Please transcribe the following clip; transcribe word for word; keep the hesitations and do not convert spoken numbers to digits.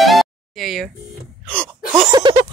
Dare you.